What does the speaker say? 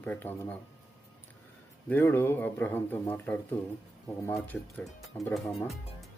పేట వందనాలు. దేవుడు అబ్రహాంతో మాట్లాడుతూ ఒక మాట చెప్తాడు. అబ్రహామా,